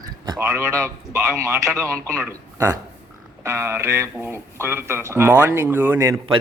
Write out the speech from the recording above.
వాడు కూడా బాగా మాట్లాడదాం అనుకున్నాడు. రేపు కుదురుతుంది. మార్నింగ్ నేను 10.